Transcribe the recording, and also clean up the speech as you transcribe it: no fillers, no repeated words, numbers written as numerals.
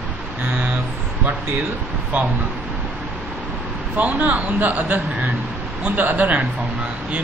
What is fauna? Fauna on the other hand, fauna, ये।